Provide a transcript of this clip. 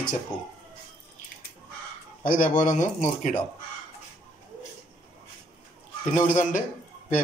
ചെപ്പും അത് ഇതേപോലെ ഒന്ന് നുറുക്കിയിടാം. പിന്നെ ഒരു തണ്ട്.